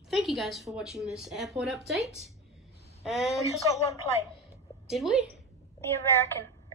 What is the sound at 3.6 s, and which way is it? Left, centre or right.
Speech, centre.